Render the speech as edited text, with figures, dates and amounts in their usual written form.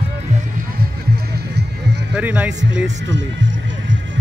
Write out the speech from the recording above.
Very nice place to live.